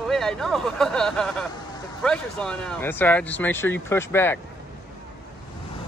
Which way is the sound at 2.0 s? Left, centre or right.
Centre.